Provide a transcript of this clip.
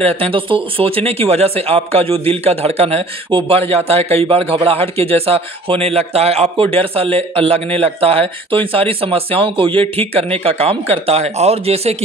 रहते हैं दोस्तों, सोचने की वजह से आपका जो दिल का धड़कन है वो बढ़ जाता है, कई बार घबराहट के जैसा होने लगता है, आपको डर सा लगने लगता है। तो इन सारी समस्याओं को ये ठीक करने का काम करता है। और जैसे कि